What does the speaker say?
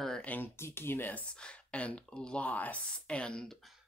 And geekiness and loss and